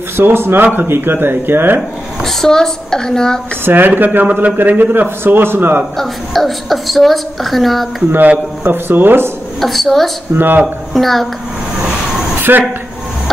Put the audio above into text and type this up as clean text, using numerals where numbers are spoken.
अफसोसनाक हकीकत है। क्या है? अफसोसनाक। सैड का क्या मतलब करेंगे तो? अफसोसनाक। अफसोसनाक। नाक। अफसोस। अफसोस। नाक। नाक। फैक्ट।